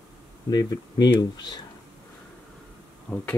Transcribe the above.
David Mills. Ok.